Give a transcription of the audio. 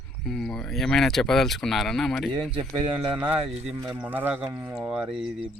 ఏమైనా చెప్పదలుచుకున్నారన్నా మరి? ఏం చెప్పేది ఏం లేదన్నా, ఇది మొనరకం వారి ఇది.